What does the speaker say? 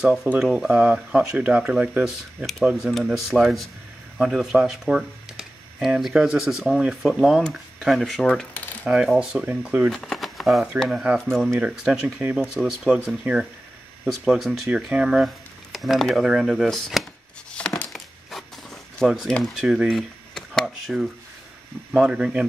Yourself a little Hotshoe adapter like this. It plugs in and this slides onto the flash port. And because this is only a foot long, kind of short, I also include a 3.5 millimeter extension cable. So this plugs in here, this plugs into your camera, and then the other end of this plugs into the Hotshoe monitoring.